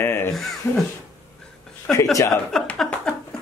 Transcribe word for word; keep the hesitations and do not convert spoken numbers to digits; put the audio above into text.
Great job.